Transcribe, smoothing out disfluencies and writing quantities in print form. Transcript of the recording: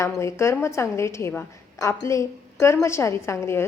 त्यामुळे कर्म चांगले ठेवा. आपले कर्मचारी चांगले.